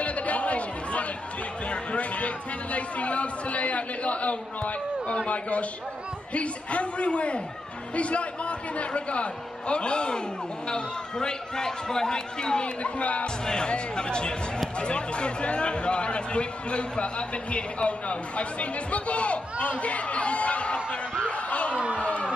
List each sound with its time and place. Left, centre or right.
0.0 s chatter: left
1.7 s speech: left
21.3 s a sound: left